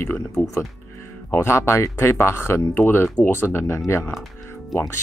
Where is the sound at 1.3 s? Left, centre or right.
Left.